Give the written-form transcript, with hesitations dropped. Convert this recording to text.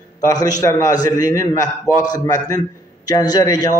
Daxili İşlər Nazirliyinin mətbuat xidmətinin Gəncə Regional